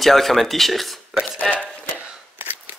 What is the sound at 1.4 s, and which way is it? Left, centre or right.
Speech, left.